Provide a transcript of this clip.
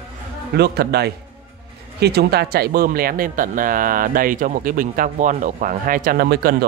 Nước thật đầy. Khi chúng ta chạy bơm lén lên tận đầy cho một cái bình carbon độ khoảng 250 cân rồi.